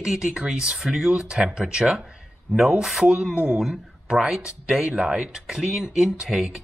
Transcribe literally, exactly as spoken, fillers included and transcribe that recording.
Degrees fuel temperature, no full moon, bright daylight, clean intake.